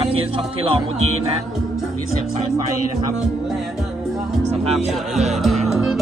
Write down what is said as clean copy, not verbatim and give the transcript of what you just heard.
ที่ลองเมื่อกี้นะนี่เสียบสายไฟนะครับ สภาพสวยเลยนะฮะ